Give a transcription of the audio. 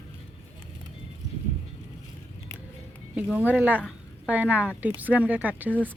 ఈ గోంగూర ఇలా పైన టిప్స్ కనుక కట్ చేసేసుకుంటే.